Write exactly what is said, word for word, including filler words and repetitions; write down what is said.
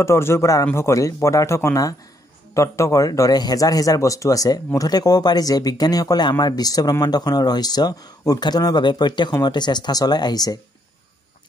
তৰজুৰ পৰা আৰম্ভ কৰি পদাৰ্থ কণা তত্ত্বৰ দৰে হেজাৰ হেজাৰ বস্তু আছে। মুঠতে ক'ব পাৰি যে বিজ্ঞানীসকলে আমাৰ বিশ্বব্ৰহ্মাণ্ডখনৰ ৰহস্য উদ্ঘাটনৰ বাবে প্ৰত্যেক সময়তে চেষ্টা চলাই আহিছে।